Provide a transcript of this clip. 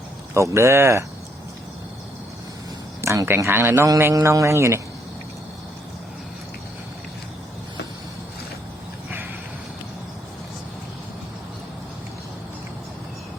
ตกเด้อ นั่งแกว่งหางเลยน้องแนงน้องแนงอยู่นี่